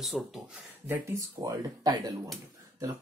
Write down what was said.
सोडतो, that is called tidal volume. त्याला.